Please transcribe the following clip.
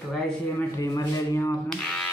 तो गाइस ये मैं ट्रिमर ले लिया हूँ अपना।